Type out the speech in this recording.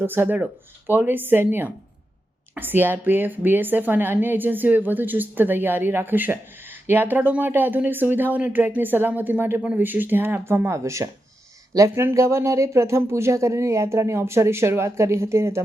સુરક્ષા દળો, પોલીસ, સૈન્ય, સીઆરપીએફ, બીએસએફ અને અન્ય એજન્સીઓએ વધુ ચુસ્ત તૈયારી રાખી છે. યાત્રાળુઓ માટે આધુનિક સુવિધાઓ અને ટ્રેકની સલામતી માટે પણ વિશેષ ધ્યાન આપવામાં આવ્યું છે. લેફ્ટનન્ટ ગવર્નરે પ્રથમ પૂજા કરીને યાત્રાની ઔપચારિક શરૂઆત કરી હતી અને.